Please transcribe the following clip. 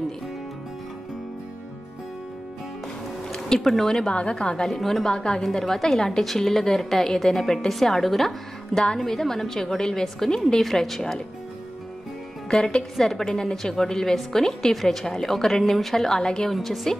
ఇప్పుడు నూనె బాగా కాగాలి. నూనె బాగా కాగిన తర్వాత ఇలాంటి చిల్లుల గరిట ఏదైనా పెట్టేసి అడుగున దాని మీద మనం చెగోడీలు వేసుకుని డీప్ ఫ్రై చేయాలి. గరిటెకి సరిపడినన్ని చెగోడీలు వేసుకుని డీప్ ఫ్రై చేయాలి. ఒక 2 నిమిషాలు అలాగే ఉంచేసి.